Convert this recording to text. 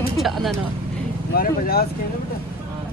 ज्यादा ना। हमारे 50 के हैं ना बेटा।